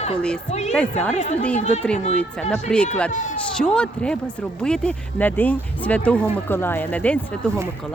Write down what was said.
Колись, та й зараз люди їх дотримуються. Наприклад, що треба зробити на День Святого Миколая? На День Святого Миколая.